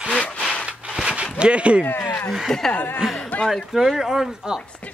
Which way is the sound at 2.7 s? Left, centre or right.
Left.